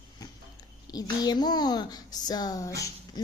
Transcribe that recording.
ఇది ఏమో.